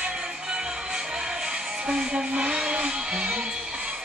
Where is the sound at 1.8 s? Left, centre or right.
Right.